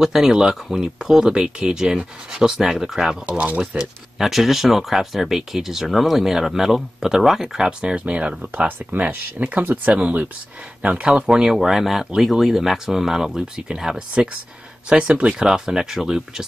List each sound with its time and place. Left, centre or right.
0.0 s speech: centre
3.3 s speech: right
3.7 s speech: centre
11.5 s speech: centre